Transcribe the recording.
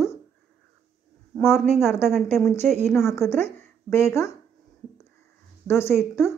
Morning ಅರ್ಧ ಗಂಟೆ ಮುಂಚೆ ಈನೋ ಹಾಕಿದ್ರೆ ಬೇಗ ದೋಸೆ ಹಿಟ್ಟು.